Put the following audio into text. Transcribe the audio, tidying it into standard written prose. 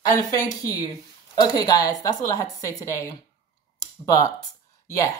And thank you. Okay, guys, that's all I had to say today. But yeah.